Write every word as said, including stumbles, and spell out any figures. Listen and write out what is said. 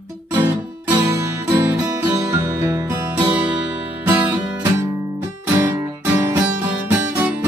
(no speech)